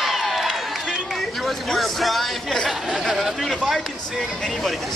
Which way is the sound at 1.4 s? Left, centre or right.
Centre.